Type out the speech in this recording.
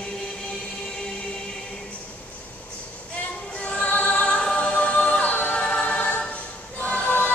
And